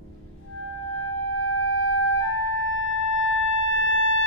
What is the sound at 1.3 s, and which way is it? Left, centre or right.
Music, left.